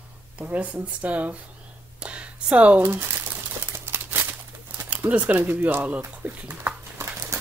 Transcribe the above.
The resin stuff. So I'm just gonna give you all a quickie.